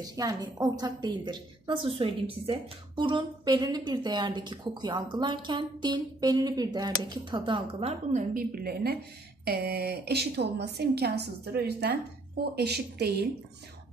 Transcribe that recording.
Yani ortak değildir. Nasıl söyleyeyim size? Burun belirli bir değerdeki kokuyu algılarken dil belirli bir değerdeki tadı algılar. Bunların birbirlerine eşit olması imkansızdır. O yüzden bu eşit değil.